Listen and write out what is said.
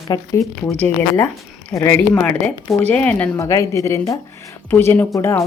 ಕಟ್ಟಿ ಪೂಜೆಗೆಲ್ಲ ರೆಡಿ ಮಾಡಿದೆ. ಪೂಜೆ ನನ್ನ ಮಗ ಇದ್ದಿದ್ದರಿಂದ ಪೂಜೆನೂ ಕೂಡ.